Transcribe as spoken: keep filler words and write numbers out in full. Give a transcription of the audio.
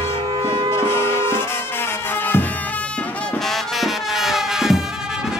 (no speech)